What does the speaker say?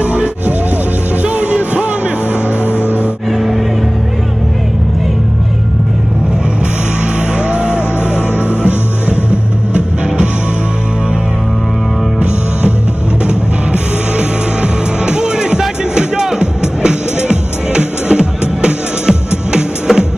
Sonia Thomas. 40 seconds to go.